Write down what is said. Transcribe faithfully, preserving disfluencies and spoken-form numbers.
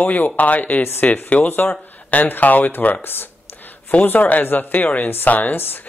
U I E C fusor and how it works. Fusor as a theory in science.